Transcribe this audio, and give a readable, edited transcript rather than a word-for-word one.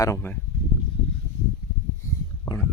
સારું હે, પણ.